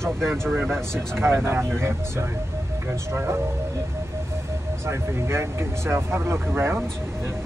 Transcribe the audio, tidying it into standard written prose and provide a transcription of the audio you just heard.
Drop down to around about 6K an hour. Yep, so going straight up. Yep. Same thing again, get yourself, have a look around. Yep.